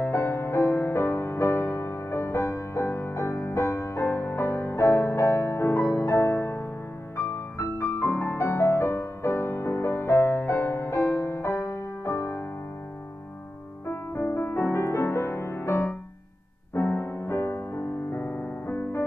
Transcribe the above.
(no speech)